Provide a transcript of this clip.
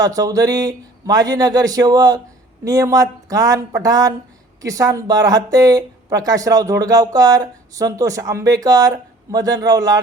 चौधरी, माजी नगरसेवक नियमात खान पठाण, किसान बारहाते, प्रकाशराव धोडगावकर, संतोष आंबेकर, मदनराव लाड.